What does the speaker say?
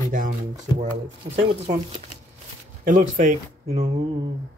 Me down and see where I live. And same with this one. It looks fake, you know.